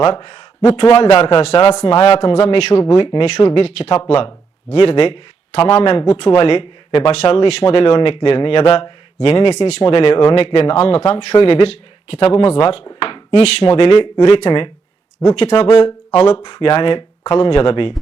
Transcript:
Bu tuval de arkadaşlar aslında hayatımıza meşhur bir kitapla girdi. Tamamen bu tuvali ve başarılı iş modeli örneklerini ya da yeni nesil iş modeli örneklerini anlatan şöyle bir kitabımız var. İş Modeli Üretimi. Bu kitabı alıp, yani kalınca da bir